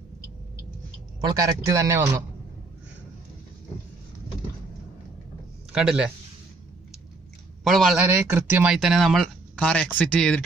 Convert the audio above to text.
അപ്പോൾ കറക്റ്റ് തന്നെ വന്നു, കണ്ടില്ലേ? അപ്പോൾ വളരെ കൃത്യമായി തന്നെ നമ്മൾ കാർ എക്സിറ്റ് ചെയ്തിട്ടുണ്ട്.